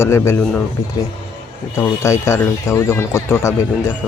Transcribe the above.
বেলুনের ভিতরে। তাই তার লইতাও যখন কতটা বেলুন দেখো।